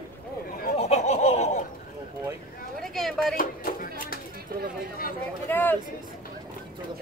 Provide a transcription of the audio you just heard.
Oh boy. Do it again, buddy. Check it out.